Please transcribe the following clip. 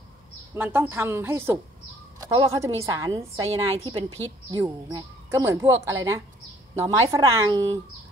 มันต้องทำให้สุก เพราะว่าเขาจะมีสารไซยาไนด์ที่เป็นพิษอยู่ไงก็เหมือนพวกอะไรนะ หน่อไม้ฝรั่ง